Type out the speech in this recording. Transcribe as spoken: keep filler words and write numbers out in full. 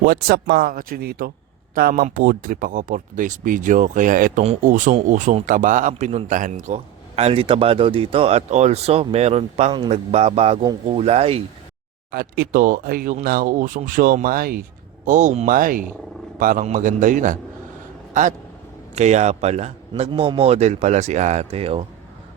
What's up, mga kachinito? Tamang food trip ako for today's video, kaya itong usong-usong taba ang pinuntahan ko. Only taba daw dito at also meron pang nagbabagong kulay. At ito ay yung nauusong siomay. Oh my! Parang maganda yun ah. At kaya pala, nagmo-model pala si ate oh.